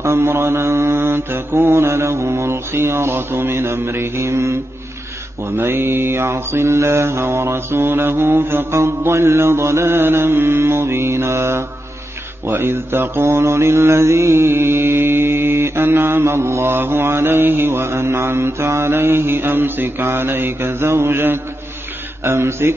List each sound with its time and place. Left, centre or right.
0.0 s mantra: right
5.6 s mantra: right